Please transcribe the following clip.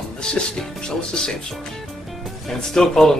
the cysteine. So it's the same source. And it's still called a